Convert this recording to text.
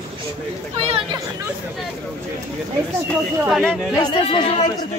Nejste zdvořilej, nejste zdvořilej, protože